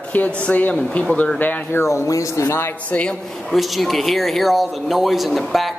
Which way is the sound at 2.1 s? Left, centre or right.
Left.